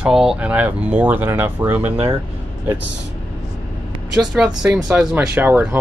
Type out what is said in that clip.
Tall, and I have more than enough room in there. It's just about the same size as my shower at home.